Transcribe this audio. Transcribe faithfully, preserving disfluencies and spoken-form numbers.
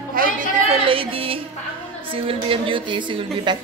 Hi, beautiful lady. She will be on duty. She will be back.